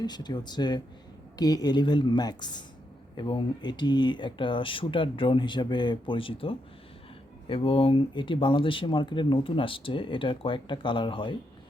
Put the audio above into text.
সেটি হচ্ছে K11 Max এবং এটি একটা শুটার ড্রোন হিসাবে পরিচিত এবং এটি বাংলাদেশের মার্কেটে নতুন আসছে। এটার কয়েকটা কালার হয়।